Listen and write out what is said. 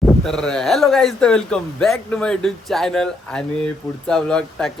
तर hello guys, तर welcome back to my YouTube channel. आणि पुढचा व्लॉग टाकला.